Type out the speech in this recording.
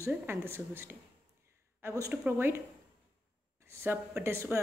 And the service team. I was to provide